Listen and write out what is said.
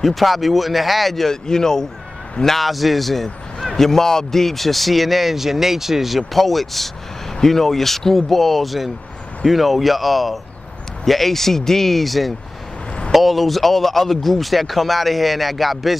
You probably wouldn't have had your, you know, Nas's and your Mobb Deeps, your CNNs, your Natures, your Poets, you know, your Screwballs and, you know, your ACDs and all the other groups that come out of here and that got business.